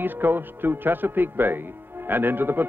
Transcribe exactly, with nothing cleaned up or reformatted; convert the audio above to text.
East Coast to Chesapeake Bay and into the